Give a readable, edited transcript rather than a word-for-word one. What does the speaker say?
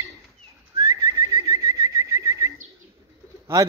Hadi.